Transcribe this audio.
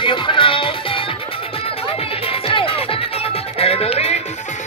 Diagonaal. En dan links.